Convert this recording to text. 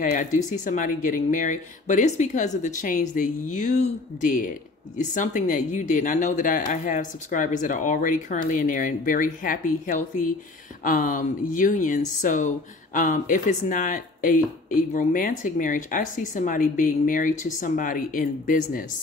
I do see somebody getting married, but it's because of the change that you did. It's something that you did. And I know that I have subscribers that are already currently in there and very happy, healthy unions. So if it's not a romantic marriage, I see somebody being married to somebody in business.